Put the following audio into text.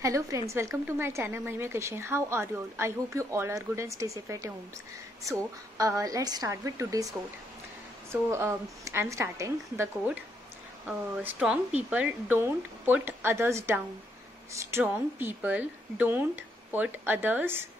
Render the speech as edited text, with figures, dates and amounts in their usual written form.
Hello friends, welcome to my channel Mahima Kishan. How are you all? I hope you all are good and stay safe at homes. So let's start with today's quote. So I'm starting the quote. Strong people don't put others down. Strong people don't put others